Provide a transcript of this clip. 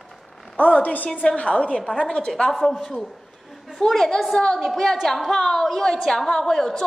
偶尔对先生好一点，把他那个嘴巴封住。敷脸的时候你不要讲话哦，因为讲话会有。